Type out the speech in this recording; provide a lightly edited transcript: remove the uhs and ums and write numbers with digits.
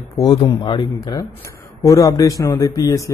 போதும் அப்படிங்கிற ஒரு அப்டேஷன் வந்து பிஎஸ்சி.